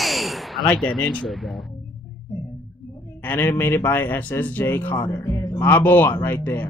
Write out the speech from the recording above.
I like that intro, bro. Animated by SSJ Carter. My boy right there.